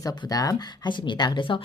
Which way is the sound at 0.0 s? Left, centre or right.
Left.